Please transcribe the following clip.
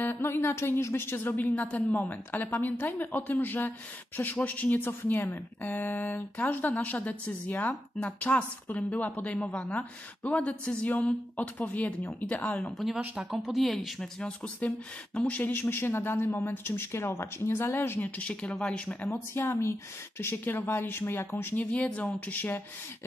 No inaczej niż byście zrobili na ten moment. Ale pamiętajmy o tym, że przeszłości nie cofniemy. Każda nasza decyzja na czas, w którym była podejmowana, była decyzją odpowiednią, idealną, ponieważ taką podjęliśmy. W związku z tym no, musieliśmy się na dany moment czymś kierować. I niezależnie, czy się kierowaliśmy emocjami, czy się kierowaliśmy jakąś niewiedzą, czy się